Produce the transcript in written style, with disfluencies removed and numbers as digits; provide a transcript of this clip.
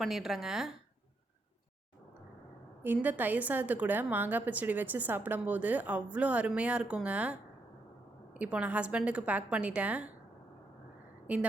பண்ணிடுறேங்க. இந்த தயிர் சாதத்து கூட மாங்காய் பச்சடி வச்சு சாப்பிடும்போது அவ்வளோ அருமையாக இருக்குங்க. இப்போ நான் ஹஸ்பண்டுக்கு பேக் பண்ணிட்டேன். இந்த